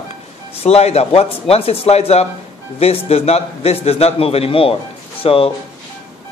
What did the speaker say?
Slide up. Once it slides up, this does not move anymore. So.